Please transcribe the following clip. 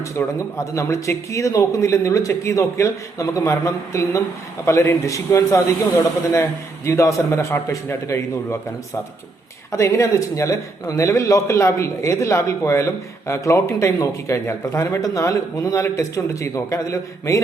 തുടങ്ങും. അത് നമ്മൾ ചെക്ക് ചെയ്ത് നോക്കുന്നില്ലെന്നുള്ളൂ. ചെക്ക് ചെയ്ത് നോക്കിയാൽ നമുക്ക് മരണത്തിൽ നിന്നും പലരെയും രക്ഷിക്കുവാൻ സാധിക്കും. അതോടൊപ്പം തന്നെ ജീവിതാവസാനം വരെ ഹാർട്ട് പേഷ്യൻ്റായിട്ട് കഴിയുന്ന ഒഴിവാക്കാനും സാധിക്കും. അതെങ്ങനെയാണെന്ന് വെച്ച് കഴിഞ്ഞാൽ, നിലവിൽ ലോക്കൽ ലാബിൽ ഏത് ലാബിൽ പോയാലും ക്ലോട്ടിംഗ് ടൈം നോക്കിക്കഴിഞ്ഞാൽ പ്രധാനമായിട്ടും 3-4 ടെസ്റ്റ് ഉണ്ട് ചെയ്ത് നോക്കാൻ. അതിൽ മെയിൻ